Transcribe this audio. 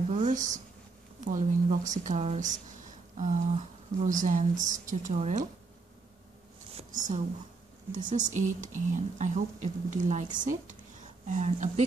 Following Roxykar's Roseanne's tutorial. So this is it, and I hope everybody likes it, and a big